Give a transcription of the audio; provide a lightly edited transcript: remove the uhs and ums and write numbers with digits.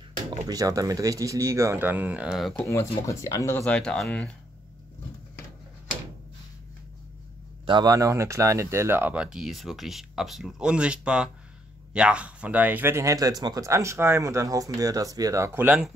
Ob ich auch damit richtig liege. Und dann gucken wir uns mal kurz die andere Seite an. Da war noch eine kleine Delle, aber die ist wirklich absolut unsichtbar. Ja, von daher, ich werde den Händler jetzt mal kurz anschreiben und dann hoffen wir, dass wir da kulant